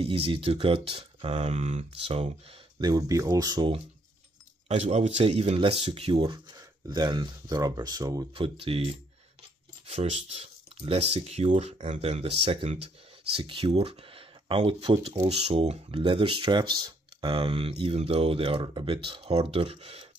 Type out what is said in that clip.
Easy to cut, so they would be also, I would say, even less secure than the rubber. So we put the first less secure and then the second secure. I would put also leather straps, even though they are a bit harder.